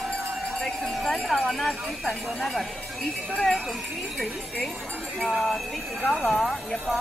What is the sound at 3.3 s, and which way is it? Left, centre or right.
Speech, centre.